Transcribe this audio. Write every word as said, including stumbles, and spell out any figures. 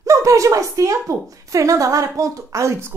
Não perde mais tempo! Fernanda Lara. Ai, desculpa.